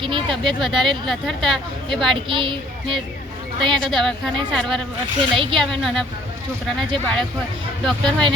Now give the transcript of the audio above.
બાળકીની તબિયત વધારે લથડતા એ બાળકીને ત્યાં આગળ દવાખાને સારવાર અર્થે લઈ ગયા. અમે નાના છોકરાના જે બાળક હોય, ડૉક્ટર હોય.